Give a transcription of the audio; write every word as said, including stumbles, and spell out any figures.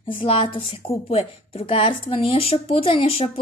Zlato se kupuje, drugarstvo nije šaputanje šaputanja.